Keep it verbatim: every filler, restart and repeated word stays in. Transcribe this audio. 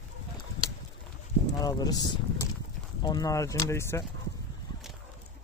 Bunları alırız. Onun haricinde ise.